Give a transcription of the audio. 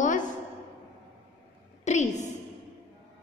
Trees.